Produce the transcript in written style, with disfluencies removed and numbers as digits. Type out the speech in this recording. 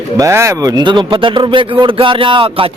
എന്ത് 38 റുപ്യക്ക് കൊടുക്കാ?